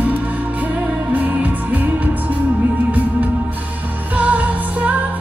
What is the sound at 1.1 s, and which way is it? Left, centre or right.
Music, right.